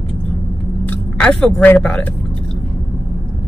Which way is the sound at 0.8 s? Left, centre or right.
Centre.